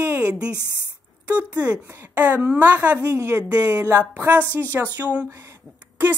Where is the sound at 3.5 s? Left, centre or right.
Right.